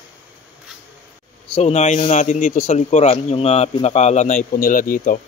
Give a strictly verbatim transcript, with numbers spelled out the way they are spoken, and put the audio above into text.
So unahin na natin dito sa likuran yung uh, pinakalanay po nila dito.